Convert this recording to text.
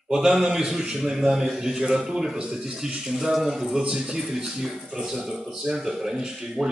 По данным изученной нами литературы, по статистическим данным, у 20-30% пациентов хронические боли.